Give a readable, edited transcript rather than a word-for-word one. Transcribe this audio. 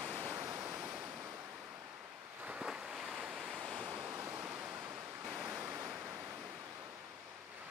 (no speech)